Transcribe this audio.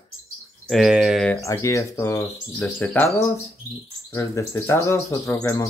Aquí estos destetados, tres destetados, otro que hemos